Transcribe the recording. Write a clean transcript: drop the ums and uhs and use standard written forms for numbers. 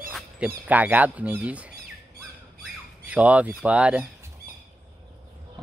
Tempo cagado, que nem diz. Chove, para.